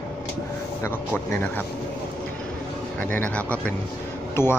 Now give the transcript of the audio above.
แล้วก็กดเนี่ยนะครับ อันนี้นะครับก็เป็นตัว